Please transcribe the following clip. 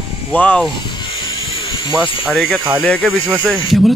वाव मस्त। अरे क्या खा लिया क्या बीच में से? क्या बोला?